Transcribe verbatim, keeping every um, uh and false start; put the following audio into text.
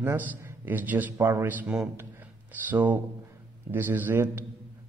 It's just buttery smooth. So this is it.